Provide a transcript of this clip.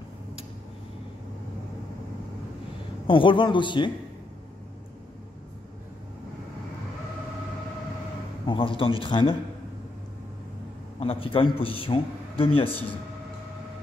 En relevant le dossier, en rajoutant du trend, en appliquant une position demi-assise.